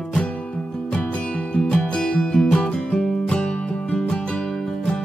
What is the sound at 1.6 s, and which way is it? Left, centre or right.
Music, centre.